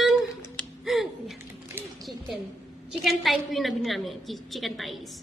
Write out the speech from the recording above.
Chicken. Chicken thigh po yung nabili namin. Chicken thighs.